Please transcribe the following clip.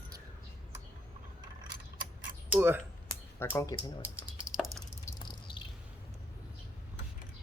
เออตากล้องเก็บให้หน่อย